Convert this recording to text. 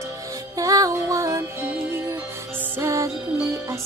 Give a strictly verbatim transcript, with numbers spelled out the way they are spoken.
Now I'm here, suddenly I